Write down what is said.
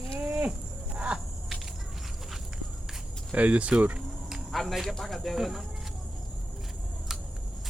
এই যে চোর। আর নাইকে পাকা দেওয়া না।